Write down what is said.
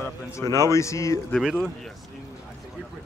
So now we see the middle. Yes.